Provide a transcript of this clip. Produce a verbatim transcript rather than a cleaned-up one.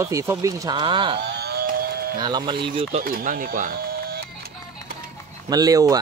สีส้มวิ่งช้า อ่ะเรามารีวิวตัวอื่นบ้างดีกว่า มันเร็วอ่ะ